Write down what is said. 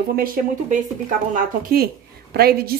Eu vou mexer muito bem esse bicarbonato aqui, pra ele